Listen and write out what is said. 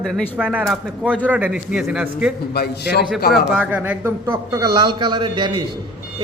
Danish পায় না। আর আপনি কয় জোড়া ড্যানিশ নিয়েছেন আজকে? ভাই, সব ড্যানিশের পুরো colour আছে। বাগান, একদম টকটকা লাল কালারের ড্যানিশ।